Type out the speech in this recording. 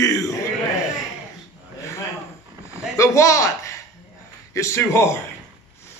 You. Amen. But what is too hard?